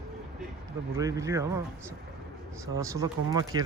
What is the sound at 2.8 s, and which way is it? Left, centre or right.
Speech, centre.